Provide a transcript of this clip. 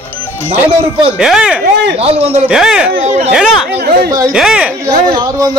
400 రూపాయలు, 400, 600.